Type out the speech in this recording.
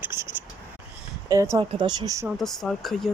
Evet arkadaşlar, şu anda Sarkay'ın.